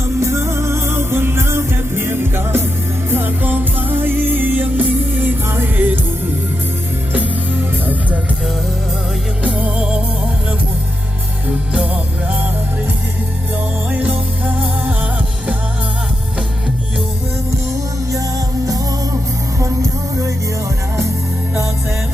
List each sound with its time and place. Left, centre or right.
0.2 s music: right
7.1 s music: right
9.4 s music: right
13.9 s music: right
18.1 s music: right
21.5 s music: right